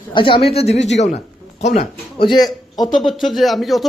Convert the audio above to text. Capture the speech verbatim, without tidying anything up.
আচ্ছা, আমি একটা জিনিস জিগাও না, কম না, ওই যে অত বছর যে আমি যে অত।